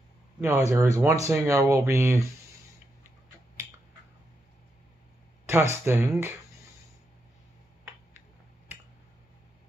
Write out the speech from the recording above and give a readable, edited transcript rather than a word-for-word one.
Now, there is one thing I will be testing.